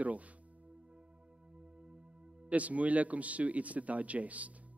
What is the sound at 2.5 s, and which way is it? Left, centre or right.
A man's voice, right.